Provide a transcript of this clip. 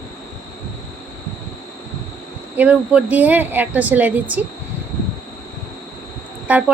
এবার উপর দিয়ে একটা সেলাই দিচ্ছি। তারপর।